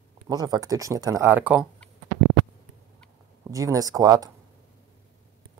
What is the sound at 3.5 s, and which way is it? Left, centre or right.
Speech, centre.